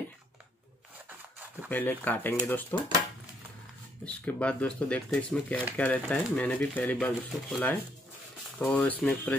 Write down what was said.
तो पहले काटेंगे दोस्तों, इसके बाद दोस्तों देखते हैं इसमें क्या क्या रहता है। मैंने भी पहली बार दोस्तों खोला है। तो इसमें।